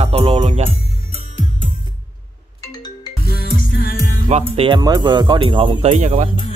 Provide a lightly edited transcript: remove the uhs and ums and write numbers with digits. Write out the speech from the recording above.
Tolo luôn nha. Vâng, thì em mới vừa có điện thoại một tí nha các bác.